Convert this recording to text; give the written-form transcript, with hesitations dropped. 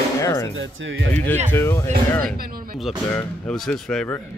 Aaron. I said that too, yeah. Oh, you did too? And Aaron comes up there. It was his favorite.